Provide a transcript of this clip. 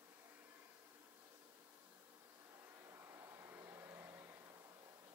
(no speech)